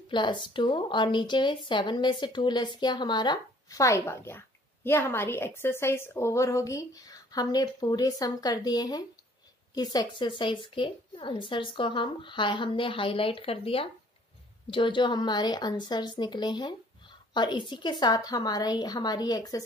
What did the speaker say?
Plus 2 और नीचे में 7 में से 2 लेस किया, हमारा 5 आ गया। यह हमारी एक्सरसाइज ओवर होगी। हमने पूरे सम कर दिए हैं। इस एक्सरसाइज के आंसर्स को हमने हाईलाइट कर दिया, जो जो हमारे आंसर्स निकले हैं। और इसी के साथ हमारी एक्सरसाइज।